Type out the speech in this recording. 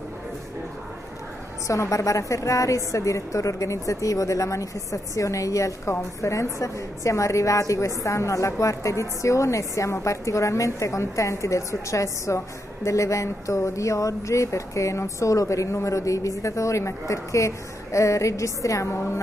Sono Barbara Ferraris, direttore organizzativo della manifestazione IEL Conference. Siamo arrivati quest'anno alla quarta edizione e siamo particolarmente contenti del successo dell'evento di oggi, perché non solo per il numero dei visitatori, ma perché registriamo un